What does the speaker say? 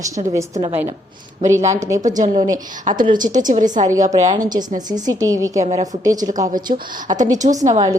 ప్రశ్నలు వేస్తున్న వైనం. మరి ఇలాంటి నేపథ్యంలోనే అతడు చిట్ట చివరిసారిగా ప్రయాణం చేసిన సీసీటీవీ కెమెరా ఫుటేజీలు కావచ్చు, అతన్ని చూసిన వాళ్ళు.